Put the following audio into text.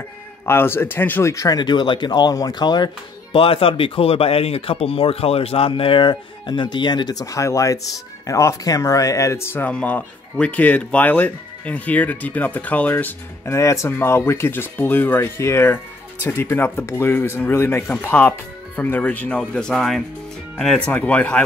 I was intentionally trying to do it like an all-in-one color, but I thought it'd be cooler by adding a couple more colors on there. And then at the end, I did some highlights. And off camera, I added some Wicked Violet in here to deepen up the colors. And then I add some Wicked just blue right here to deepen up the blues and really make them pop from the original design. And I added some like white highlights.